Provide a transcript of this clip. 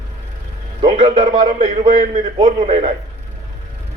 దొంగల ధర్మారంలో 28 బోర్లు ఉన్నాయి నాకు.